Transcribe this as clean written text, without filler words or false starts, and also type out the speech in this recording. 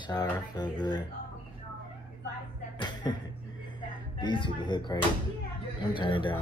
Shower, I feel good. These people here crazy. I'm turning down.